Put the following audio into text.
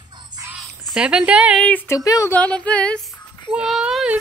7 days to build all of this. Wow.